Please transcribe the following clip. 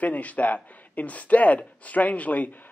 Finish that. Instead, strangely,